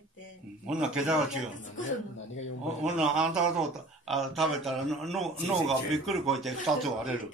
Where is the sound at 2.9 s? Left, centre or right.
Centre.